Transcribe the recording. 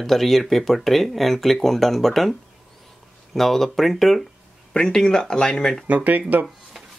The rear paper tray and click on done button. Now the printer printing the alignment. Now take the